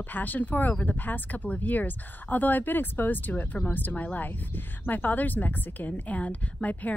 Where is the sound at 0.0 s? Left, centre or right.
Left.